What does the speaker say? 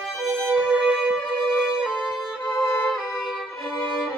(no speech)